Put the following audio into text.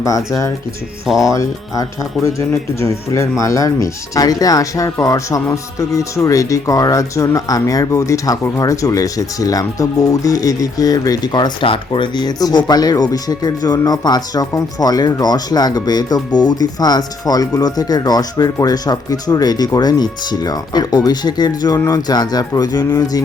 বাজার, কিছু ফল আর ঠাকুরের জন্য একটু জুঁই ফুলের মালা আর মিষ্টি। বাড়িতে আসার পর সমস্ত কিছু রেডি করার জন্য আমি আর বৌদি ঠাকুর ঘরে চলে এসেছিলাম। তো বৌদি এদিকে রেডি করা স্টার্ট করে দিয়েছে। গোপালের অভিষেকের জন্য 5 রকম ফলের রস লাগবে। তো বৌদি ফার্স্ট ফলগুলো থেকে রস বের করে সব কিছু রেডি করে নিচ্ছিল। এর অভিষেকের জন্য যা যা প্রয়োজনীয় জিনিস।